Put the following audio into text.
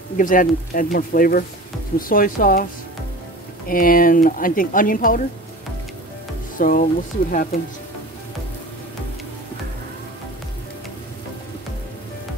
It gives it add more flavor. Some soy sauce and I think onion powder. So we'll see what happens.